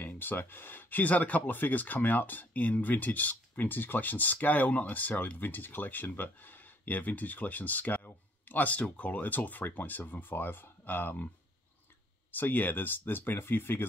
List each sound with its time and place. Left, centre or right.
0.0 s speech: left
12.3 s speech: left